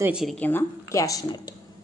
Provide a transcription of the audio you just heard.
വെച്ചിരിക്കുന്ന കാഷ്നട്ട്.